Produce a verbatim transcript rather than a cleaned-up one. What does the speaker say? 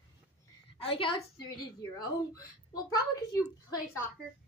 I like how it's three to zero. Well, probably because you play soccer.